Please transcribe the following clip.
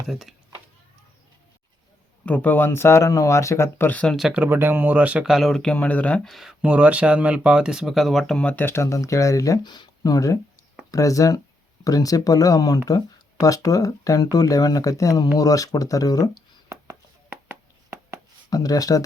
₹1,000 ನಾವು ವಾರ್ಷಿಕ 10% ಚಕ್ರ ಬಡ್ಡಿ 3 ವರ್ಷ ಕಾಲ ಹೂಡಿಕೆ ಮಾಡಿದ್ರೆ, 3 ವರ್ಷ ಆದಮೇಲೆ ಪಾವತಿಸಬೇಕಾದ ಒಟ್ಟು ಮೊತ್ತ ಎಷ್ಟು ಅಂತಂದು ಕೇಳ್ಯಾರ ಇಲ್ಲಿ. ನೋಡಿರಿ, present principal amount first 10 to 11 ಆಕತಿ. ಅಂದ್ರೆ 3 ವರ್ಷ ಕೊಡ್ತಾರೆ ಇವರು. ಅಂದ್ರೆ ಎಷ್ಟಾಯ್ತು?